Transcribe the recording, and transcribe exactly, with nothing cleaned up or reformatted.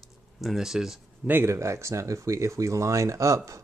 And this is negative x. Now if we if we line up